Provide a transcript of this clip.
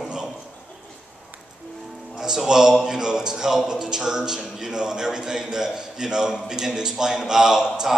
Don't know. I said, well, you know, it's to help with the church and, you know, and everything that, you know, and begin to explain about